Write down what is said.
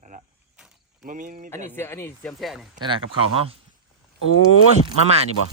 นั่นละมันมี อันนี้เสียมแช่นี่ ได้ละกับข้าวเฮาโอ้ยมาม่านี่บ่